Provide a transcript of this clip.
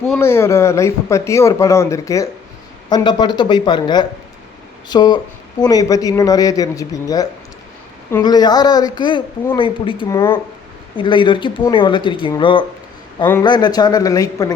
பூனையோட லைஃப்பை பற்றியே ஒரு படம் வந்திருக்கு. அந்த படத்தை போய் பாருங்கள். ஸோ பூனையை பற்றி இன்னும் நிறைய தெரிஞ்சுப்பீங்க. உங்களை யார் யாருக்கு பூனை பிடிக்குமோ, இல்லை இது வரைக்கும் பூனை வளர்த்துருக்கீங்களோ, அவங்களாம் இந்த சேனலை லைக் பண்ணுங்கள்.